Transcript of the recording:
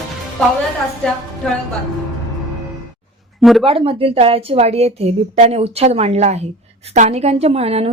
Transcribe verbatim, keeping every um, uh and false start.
पाहुयात आजच्या ठळक बातम्या. मुरबाडमधील तळ्याची वाडी येथे बिबट्याने उच्छाद मांडला आहे. स्थानिकांच्या म्हणण्यानुसार.